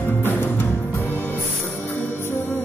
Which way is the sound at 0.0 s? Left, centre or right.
Left.